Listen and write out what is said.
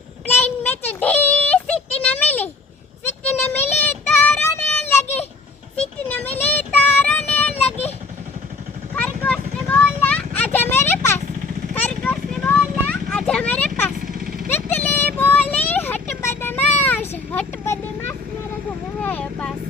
Plane में चढ़ी, seat न मिली, सीट न मिली तो रोने लगी, सीट न मिली तो रोने लगी। खरगोश ने बोला, आजा मेरे पास, खरगोश ने बोला, आजा मेरे पास। तितली बोली, हट बदमाश, हट बदमाश, मेरा घर है पास।